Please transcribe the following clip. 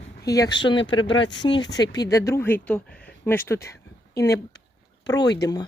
І якщо не прибрати сніг, це піде другий, то ми ж тут і не пройдемо.